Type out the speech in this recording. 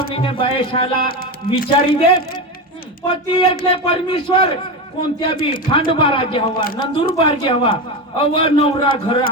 बायशाला विचारी दे. पती એટલે परमेश्वर. कोणत्या बी खांडबारा जे हवा, नंदुरबार जे हवा, अव नवरा घर.